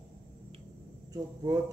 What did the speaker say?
Coba.